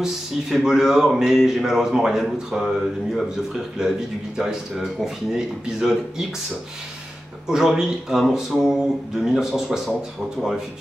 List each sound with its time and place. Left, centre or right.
0.0 s speech: centre
7.4 s speech: centre